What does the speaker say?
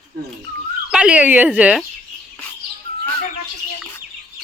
পালিয়ে গিয়েছে।